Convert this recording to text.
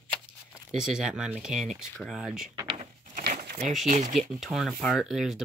This is at my mechanic's garage. There she is getting torn apart. There's the